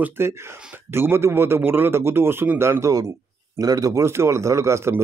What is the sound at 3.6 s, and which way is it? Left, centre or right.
Speech, right.